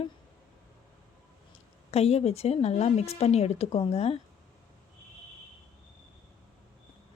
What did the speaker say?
கையை வச்சு நல்லா மிக்ஸ் பண்ணி எடுத்துக்கோங்க.